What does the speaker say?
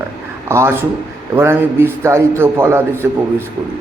আসুন এবার আমি বিস্তারিত ফলাদেশে প্রবেশ করি।